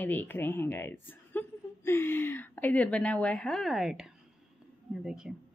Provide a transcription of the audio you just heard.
देख रहे हैं गाइस। इधर बना हुआ है हार्ट, ये देखिए।